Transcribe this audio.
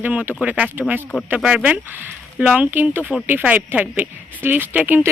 মতো করে কাস্টমাইজ করতে পারবেন। লং কিন্তু 45 থাকবে। স্লিভসটা কিন্তু।